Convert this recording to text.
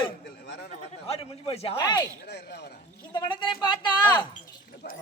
ஆடு முடிஞ்சு போச்சா? ஏய், இந்த வனத்திலே பார்த்தா.